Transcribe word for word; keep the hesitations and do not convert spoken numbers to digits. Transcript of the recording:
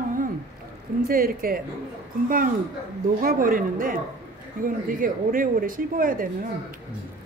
금세 이렇게 금방 녹아버리는데 이거는 되게 오래오래 씹어야 되는.